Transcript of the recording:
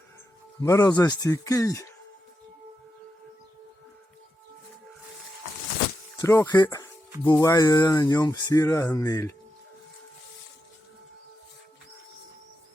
Морозостійкий. Трохи буває на ньому сіра гниль.